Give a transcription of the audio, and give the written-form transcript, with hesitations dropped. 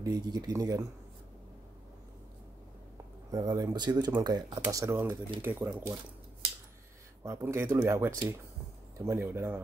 Digigit gini kan. Nah, kalau yang besi itu cuman kayak atasnya doang gitu, jadi kayak kurang kuat. Walaupun kayak itu lebih awet sih, cuman ya udahlah, nggak.